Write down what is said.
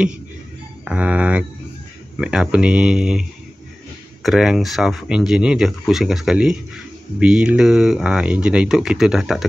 Apa ni, crankshaft engine ni dia pusingkan sekali. Bila enjin dah hidup, kita dah tak.